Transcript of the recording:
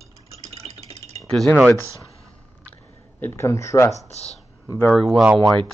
Because, you know, it contrasts very well